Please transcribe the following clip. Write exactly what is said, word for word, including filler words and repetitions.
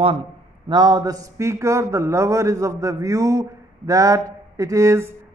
Now the speaker, the lover, is of the view that it is.